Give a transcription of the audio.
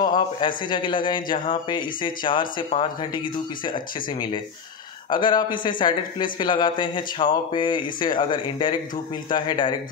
आप ऐसे जगह लगाएं जहाँ पे इसे 4 से 5 घंटे की धूप इसे अच्छे से मिले। अगर आप इसे शेडेड प्लेस पे लगाते हैं, छाँव पे, इसे अगर इनडायरेक्ट धूप मिलता है, डायरेक्ट।